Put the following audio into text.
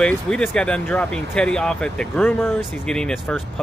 Anyways, we just got done dropping Teddy off at the groomers. He's getting his first